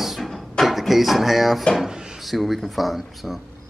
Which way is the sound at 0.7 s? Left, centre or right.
Centre.